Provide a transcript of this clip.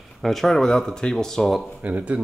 I tried it without the table salt and it didn't